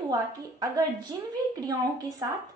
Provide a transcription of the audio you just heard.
हुआ कि अगर जिन भी क्रियाओं के साथ।